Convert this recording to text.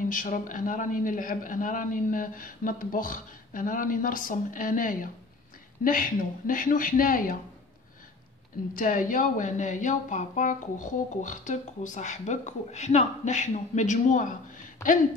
نشرب، أنا راني نلعب، أنا راني نطبخ، أنا راني نرسم، انايا. نحن، نحن حنايا، نتايا وانايا وباباك وخوك واختك وصاحبك، حنا، نحن مجموعة. انت.